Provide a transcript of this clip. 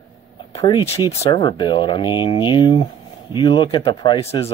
A pretty cheap server build. I mean, you look at the prices